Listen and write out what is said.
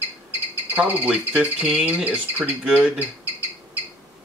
Probably 15 is pretty good.